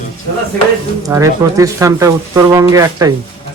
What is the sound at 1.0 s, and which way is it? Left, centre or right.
Speech, centre.